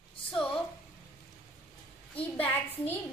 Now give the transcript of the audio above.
So ఈ బ్యాగ్స్ని.